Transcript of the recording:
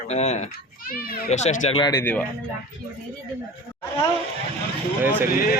ಹಾಂ, ಎಷ್ಟೆಷ್ಟು ಜಗಳ ಆಡಿದೀವ. ಏ ಸರಿ.